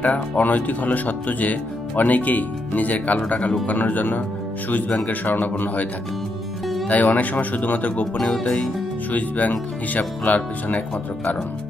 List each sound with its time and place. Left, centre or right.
0.0 s speech: left
6.9 s speech: left
9.1 s speech: left